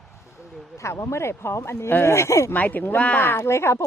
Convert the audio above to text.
ถามว่าเมื่อไหร่พร้อมอันนี้ เออหมายถึงว่า ลำบากเลยค่ะ